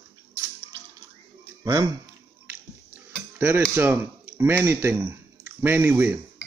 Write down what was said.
Well, there is many thing, many way.